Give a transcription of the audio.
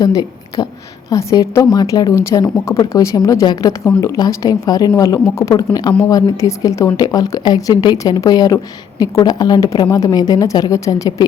ఇక ఆ సేట్తో మాట్లాడి ఉంచాను, ముక్కు పుడక విషయంలో జాగ్రత్తగా ఉండు. Last time foreign వాళ్ళు ముక్కు పుడకని అమ్మవారిని తీసుకెళ్తూ ఉంటే వాళ్ళకు యాక్సిడెంట్ అయ్యి చనిపోయారు. నీకు కూడా అలాంటి ప్రమాదం ఏదైనా జరగచ్చు అని చెప్పి.